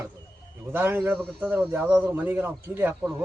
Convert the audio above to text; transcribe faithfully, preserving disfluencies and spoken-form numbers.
ಈಗ ಉದಾಹರಣೆಗೆ ಹೇಳ್ಬೇಕಂತಂದ್ರೆ, ಒಂದು ಯಾವುದಾದ್ರೂ ಮನೆಗೆ ನಾವು ಕೀಲಿ ಹಾಕ್ಕೊಂಡು.